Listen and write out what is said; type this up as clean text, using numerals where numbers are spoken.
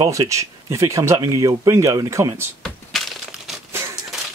Voltage. If it comes up, you can yell bingo in the comments.